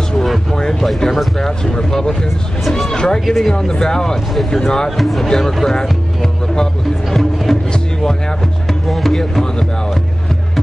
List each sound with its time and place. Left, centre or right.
0.6 s speech: centre
4.9 s speech: centre
7.1 s speech: centre
8.8 s speech: centre